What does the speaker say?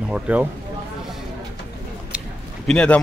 Hotel. Pini adam.